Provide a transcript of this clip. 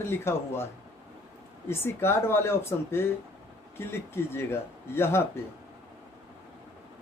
लिखा हुआ है, इसी कार्ड वाले ऑप्शन पे क्लिक कीजिएगा। यहाँ पे।